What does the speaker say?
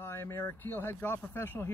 I am Eric Teal, head golf professional here.